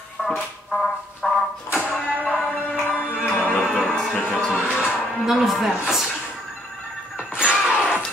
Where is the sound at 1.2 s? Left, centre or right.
Centre.